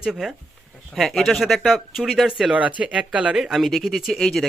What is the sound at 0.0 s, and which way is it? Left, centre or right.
Speech, centre.